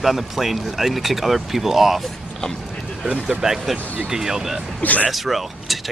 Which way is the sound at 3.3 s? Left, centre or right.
Centre.